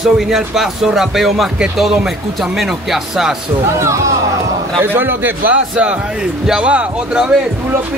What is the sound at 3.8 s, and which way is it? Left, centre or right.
Speech, right.